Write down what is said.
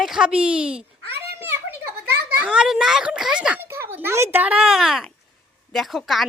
খাবি। আরে আমি এখনই খাবো, দাও দাও। আরে না, এখন খাস না। এই দাঁড়ায়, দেখো কান।